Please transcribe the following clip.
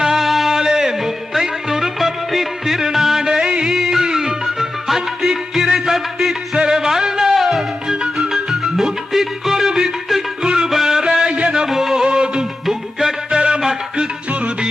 முத்தை துருப்பத்தி திருநாடை அத்திக்கிரை சத்தி செரவல்ல முத்திக்குரு வித்து குருவர என ஓதும் முக்கட்டர மக்கு சுருதி.